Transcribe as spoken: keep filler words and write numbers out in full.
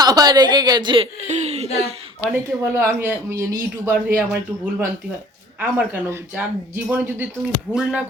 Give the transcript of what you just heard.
আবার রেগে গেছে। না, অনেকে বলো আমি ইউটিউবার হয়ে আমার একটু ভুল ভ্রান্তি হয়। আমার কেন, যার জীবনে যদি তুমি ভুল না।